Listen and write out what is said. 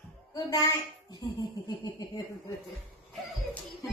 Good night.